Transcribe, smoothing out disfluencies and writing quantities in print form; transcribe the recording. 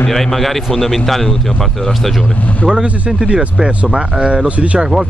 Direi magari fondamentale nell'ultima parte della stagione. È quello che si sente dire spesso, ma lo si dice a volte.